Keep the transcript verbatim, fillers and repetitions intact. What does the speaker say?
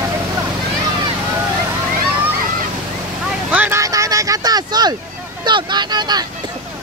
Oi, naik, naik, naik ke atas, oi. Naik, naik, naik, naik.